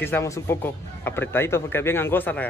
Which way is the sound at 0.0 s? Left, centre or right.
Centre.